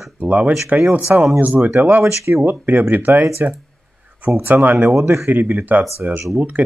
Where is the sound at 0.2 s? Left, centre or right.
Right.